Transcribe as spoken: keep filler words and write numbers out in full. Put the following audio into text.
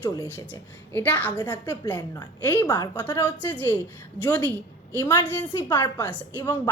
চলে এসেছে, এটা আগে থাকতে প্ল্যান নয়। এইবার কথাটা হচ্ছে যে যদি এমার্জেন্সি পারপাস এবং।